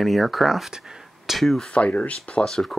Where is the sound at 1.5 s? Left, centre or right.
Left.